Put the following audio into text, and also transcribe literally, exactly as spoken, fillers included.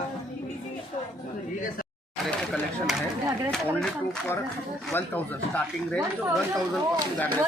घागऱ्याचं collection आहे. Only two for one thousand, starting range one thousand पासून घागरे.